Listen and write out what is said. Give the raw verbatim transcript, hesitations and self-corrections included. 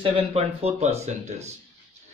Seven point four percentage.